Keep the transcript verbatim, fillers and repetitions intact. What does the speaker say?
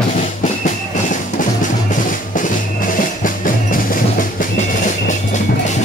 (no speech)